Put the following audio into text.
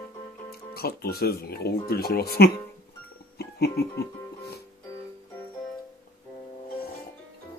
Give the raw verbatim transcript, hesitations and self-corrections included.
カットせずにお送りします。